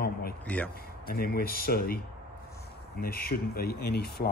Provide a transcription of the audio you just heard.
Aren't we? Yeah. And then we'll see, and there shouldn't be any flow.